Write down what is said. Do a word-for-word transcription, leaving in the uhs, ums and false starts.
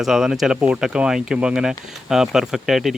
സാധാരണ ചില പോട്ടൊക്കെ വാങ്ങിക്കുമ്പോൾ അങ്ങനെ പെർഫെക്റ്റ് ആയിട്ട്.